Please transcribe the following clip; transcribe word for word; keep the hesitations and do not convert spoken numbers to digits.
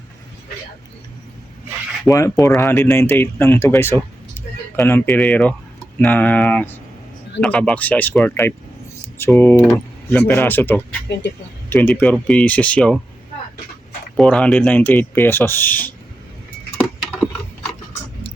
One- four hundred ninety-eight lang to guys, oh. Kanang Ferrero na nakabox siya, square type. So, ilang peraso to? twenty-four. twenty-four pieces siya, oh. four hundred ninety-eight pesos.